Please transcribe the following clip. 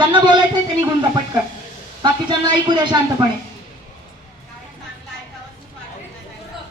ज्यांना बोलायचंय त्यांनी निघून जा पटकन, बाकीच्यांना ऐकू द्या शांतपणे.